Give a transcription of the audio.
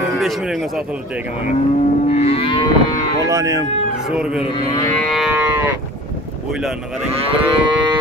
15 millionga sotilibdi ekan mana. Bolani ham zo'r beribdi mana. Bo'ylarini qarang.